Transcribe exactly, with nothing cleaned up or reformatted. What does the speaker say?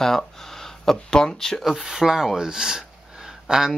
About a bunch of flowers, and